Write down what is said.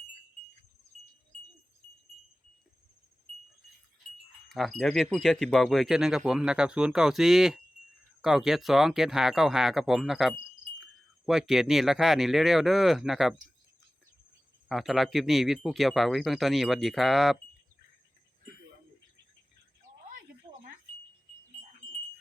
อ่ะเดี๋ยวเวียดผู้เขียนสิบอกเบอร์แค่นั้นครับผมนะครับ0949727595ครับผมนะครับ ว่าเกรดนี่ราคานี่เร็วๆเด้อนะครับ เอาสำหรับคลิปนี้วิทย์ผู้เขียวฝากไว้เพียงเท่านี้สวัสดีครับ โอ้ยจะพูดมา